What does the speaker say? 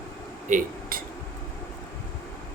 8.